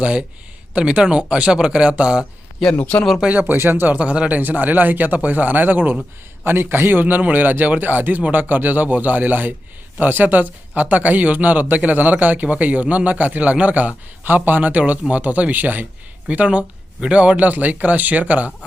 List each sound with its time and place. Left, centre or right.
0.0 s speech: centre
2.7 s speech: left
3.2 s a man's voice: right
3.9 s a man's voice: right